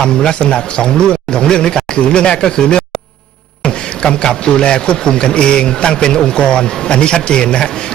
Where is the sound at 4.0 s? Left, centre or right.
Left.